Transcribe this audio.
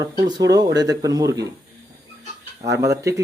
ফুল ছোড়ো ওটা দেখবেন মুরগি, আর মাথার টিকলি।